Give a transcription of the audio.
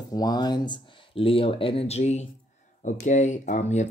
Wands, Leo energy. Okay, you have